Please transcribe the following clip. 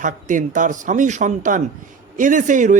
থাকতেন। তার স্বামী সন্তান এদেশেই রয়েছে।